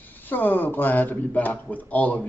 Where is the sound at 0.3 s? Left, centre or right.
Left.